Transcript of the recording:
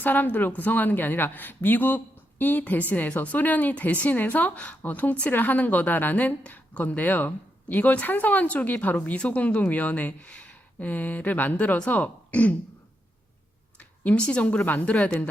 사람들로 구성하는 게 아니라 미국이 대신해서 소련이 대신해서 통치를 하는 거다라는 건데요. 이걸 찬성한 쪽이 바로 미소공동위원회를 만들어서 임시정부를 만들어야 된다.